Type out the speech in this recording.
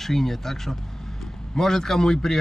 Машине. Так что, может, кому и